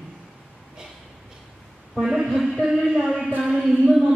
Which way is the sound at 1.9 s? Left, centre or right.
Centre.